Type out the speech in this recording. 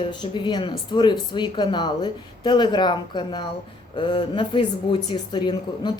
Щоб він створив свої канали, телеграм-канал, на Фейсбуці сторінку. Ну,